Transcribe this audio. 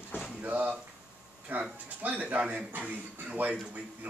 Teed up. Kind of explain that dynamic to me in a way that we, you know,